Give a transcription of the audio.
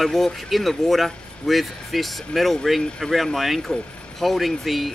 I walk in the water with this metal ring around my ankle, holding the